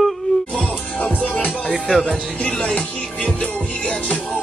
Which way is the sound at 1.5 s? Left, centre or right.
Right.